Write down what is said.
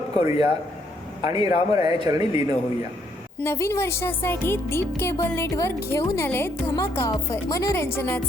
करूया आणि रामरायाचरणी लीन होऊया. नवीन वर्षासाठी दीप केबल नेटवर्क घेऊन आले धमाका ऑफर. मनोरंजनाचे.